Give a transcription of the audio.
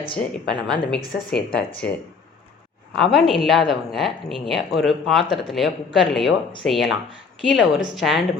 இப்போ நம்ம அந்த மிக்ஸை சேர்த்தாச்சு. அவன் இல்லாதவங்க நீங்கள் ஒரு பாத்திரத்துலையோ குக்கர்லேயோ செய்யலாம். கீழே ஒரு ஸ்டாண்டு.